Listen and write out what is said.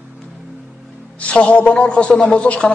Sahobani orqasida namoz o'qish.